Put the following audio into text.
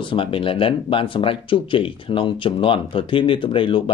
សាម៉ា ប៊ិនឡាដិនបានសម្រេចជោគជ័យក្នុងជំនាន់ប្រធានាធិបតីលោក។